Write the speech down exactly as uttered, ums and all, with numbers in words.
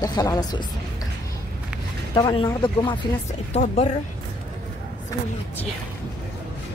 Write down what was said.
دخل على سوق السمك. طبعا النهارده الجمعة في ناس بتقعد بره، بس أنا معدية.